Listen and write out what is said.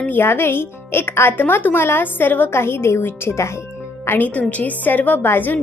यावेळी एक आत्मा तुम्हाला सर्व काही देऊ इच्छित आहे आणि तुमची सर्व बाजूंनी.